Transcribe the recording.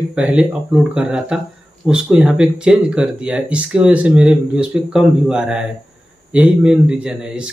पहले अपलोड कर रहा था उसको यहाँ पे चेंज कर दिया है। इसके वजह से मेरे वीडियोस पे कम व्यू आ रहा है, यही मेन रीजन है।